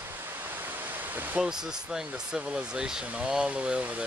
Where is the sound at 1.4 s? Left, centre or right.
Centre.